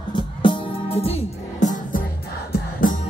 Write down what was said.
Iti.